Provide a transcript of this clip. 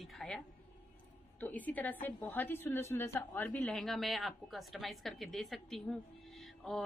दिखाया। तो इसी तरह से बहुत ही सुंदर सुंदर सा और भी लहंगा मैं आपको कस्टमाइज करके दे सकती हूँ। और।